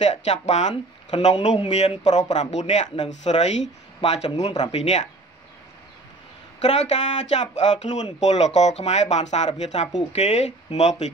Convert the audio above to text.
ទាក់ចាប់បាន ក្នុងនោះមានប្រុស9នាក់និងស្រីបាទចំនួន7នាក់។ ក្រោយការចាប់ខ្លួនពលករខ្មែរបានសារភាពថាពួកគេមកពី